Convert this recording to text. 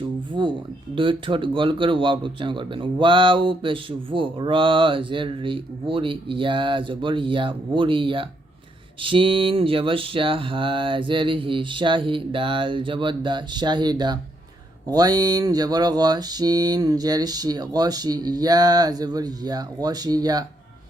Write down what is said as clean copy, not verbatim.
ভু, দুই ঠোঁট গোল করে ওয়াও উচ্চারণ করবেন। ওয়াও পেশ ভু, র জের রি, ভুরি, ইয়া জবর ইয়া, ভুরিয়া। শিন জবর শাহ, হা জের হি, শাহি, দাল জবর দা, শাহিদা। গইন জবর গ, শিন জের শি, গশি, ইয়া জবর ইয়া, গশিয়া।